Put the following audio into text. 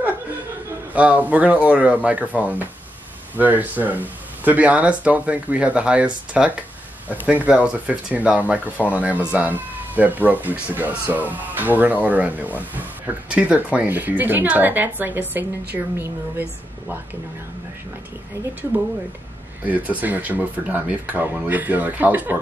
We're going to order a microphone very soon. To be honest, don't think we had the highest tech. I think that was a $15 microphone on Amazon that broke weeks ago, so we're going to order a new one. Her teeth are cleaned, if you couldn't tell. Did you know that that's like a signature me move, is walking around brushing my teeth? I get too bored. It's a signature move for Don Mifka when we lived together in the college program.